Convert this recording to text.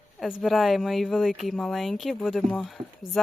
Збираємо і великі, і маленькі, будемо.